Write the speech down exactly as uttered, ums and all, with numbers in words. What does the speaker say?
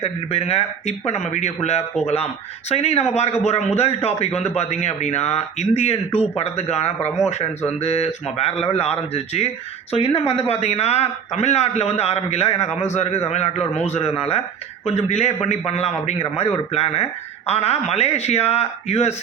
தட்டிட்டு போயிருங்க. இப்போ நம்ம வீடியோக்குள்ளே போகலாம். ஸோ இன்றைக்கி நம்ம பார்க்க போகிற முதல் டாபிக் வந்து பார்த்தீங்க அப்படின்னா, இந்தியன் டூ படத்துக்கான ப்ரமோஷன்ஸ் வந்து சும்மா வேறு லெவலில் ஆரம்பிச்சிருச்சு. ஸோ இன்னும் வந்து பார்த்தீங்கன்னா தமிழ்நாட்டில் வந்து ஆரம்பிக்கல. ஏன்னா கமல் சாருக்கு தமிழ்நாட்டில் ஒரு மவுஸ் இருக்கிறதுனால கொஞ்சம் டிலே பண்ணி பண்ணலாம் அப்படிங்கிற மாதிரி ஒரு பிளானு. ஆனால் மலேசியா, யூஎஸ்.